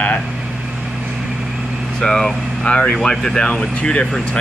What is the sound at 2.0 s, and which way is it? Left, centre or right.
Speech, centre.